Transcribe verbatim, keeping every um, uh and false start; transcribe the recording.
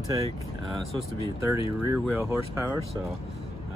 Take uh, supposed to be thirty rear wheel horsepower, so.